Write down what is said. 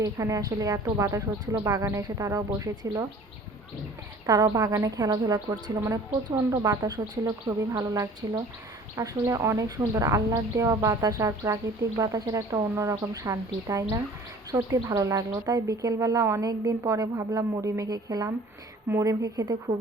এখানে আসলে এত বাতাস হচ্ছিল, বাগানে এসে তারাও বসেছিল, তারাও বাগানে খেলাধুলা করছিল, মানে প্রচণ্ড বাতাস হচ্ছিল, খুবই ভালো লাগছিল। আসলে অনেক সুন্দর আল্লাহর দেওয়া বাতাস আর প্রাকৃতিক বাতাসের একটা অন্যরকম শান্তি, তাই না? সত্যি ভালো লাগলো। তাই বিকেলবেলা অনেক দিন পরে ভাবলাম মুড়ি মেখে খেলাম। মুড়ি মেখে খেতে খুব।